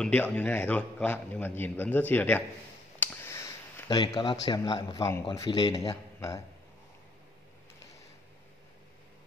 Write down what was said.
Điệu như thế này thôi các bạn, nhưng mà nhìn vẫn rất là đẹp. Đây các bác xem lại một vòng con phi lê này nhá. Đấy.